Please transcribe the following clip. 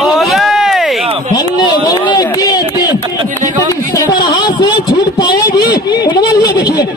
बल्ले बल्ले गेंद कितनी तरह से छूट पाएगी उनवाल। ये देखिए।